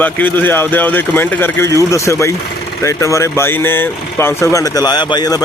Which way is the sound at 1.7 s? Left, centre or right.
Left.